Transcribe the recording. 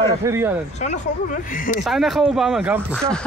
არაფერი არ არის. სანახაობა მე. სანახაობა ამან გამთიშა.